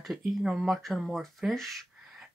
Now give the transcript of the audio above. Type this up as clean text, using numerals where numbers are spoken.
To eat much more fish.